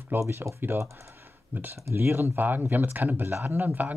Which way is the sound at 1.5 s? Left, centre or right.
Right.